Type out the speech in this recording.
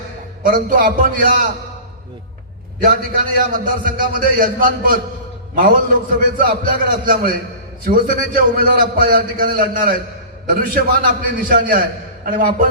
परंतु आपण या या ठिकाणी या मतदारसंघामध्ये यजमानपद मावळ लोकसभेचं आपल्याकडे असल्यामुळे शिवसेनेचे उमेदवार आप्पा या ठिकाणी लढणार आहेत. धनुष्यबाण आपली निशाणी आहे आणि आपण.